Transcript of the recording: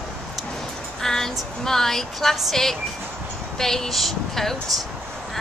And my classic beige coat.